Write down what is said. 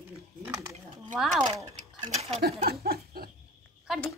ཝའོ། ག་འདྲ་ཚ་བ་འདུག་ད་ནི། གར་འདི།